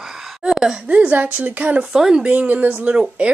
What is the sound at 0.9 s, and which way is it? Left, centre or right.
Speech, right.